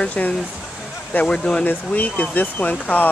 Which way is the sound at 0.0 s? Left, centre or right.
Left.